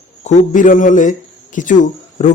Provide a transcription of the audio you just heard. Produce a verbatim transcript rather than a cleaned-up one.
খুব বিরল হলে কিছু।